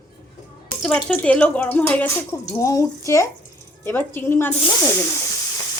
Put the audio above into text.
দেখতে পাচ্ছ তেলও গরম হয়ে গেছে, খুব ধোঁয়া উঠছে। এবার চিংড়ি মাছগুলো ভেজে নেব।